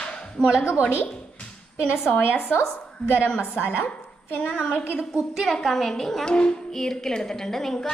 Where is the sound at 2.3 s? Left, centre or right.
Left.